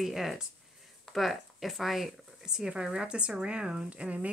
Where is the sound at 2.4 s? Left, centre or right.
Centre.